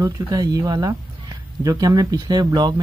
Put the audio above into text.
हो चुका है ये वाला, जो कि हमने पिछले ब्लॉग में।